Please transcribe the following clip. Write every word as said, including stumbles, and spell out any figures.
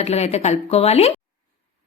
అయితే కలుపుకోవాలి.